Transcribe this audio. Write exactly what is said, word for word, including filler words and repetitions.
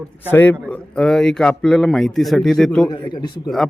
साहेब, अ, एक आपल्याला माहितीसाठी देतो. आप-